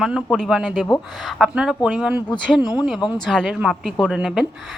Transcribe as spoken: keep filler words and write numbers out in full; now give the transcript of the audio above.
সামান্য পরিমাণে দেব। আপনারা পরিমাণ বুঝে নুন এবং ঝালের মাপটি করে নেবেন।